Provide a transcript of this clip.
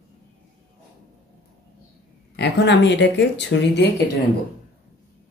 এখন আমি এটাকে ছুরি দিয়ে কেটে নেব।